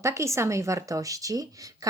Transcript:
Takiej samej wartości.